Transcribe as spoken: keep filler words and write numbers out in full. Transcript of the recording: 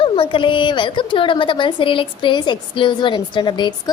மக்களே, welcome to நம்ம Tamil serial express. Exclusive and instant அப்டேட்ஸ்க்கு.